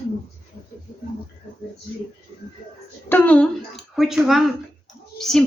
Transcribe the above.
Тому хочу вам всім.